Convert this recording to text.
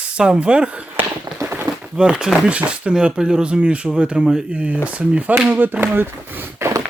Сам верх. Верх більша частина, я розумію, що витримає, і самі ферми витримають.